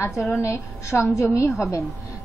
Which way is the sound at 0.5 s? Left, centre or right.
Left.